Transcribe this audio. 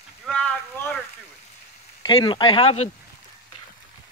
You add water to it. Caden, I have a.